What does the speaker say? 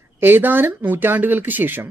ഏതാനും നൂറ്റാണ്ടുകൾക്ക് ശേഷം.